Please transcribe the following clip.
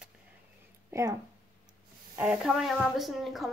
Ja. Da kann man ja mal ein bisschen in den Kommentaren.